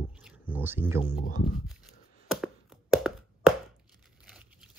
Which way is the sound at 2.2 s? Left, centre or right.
Centre.